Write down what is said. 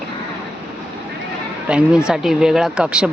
पेंग्विनसाठी वेगळा कक्ष.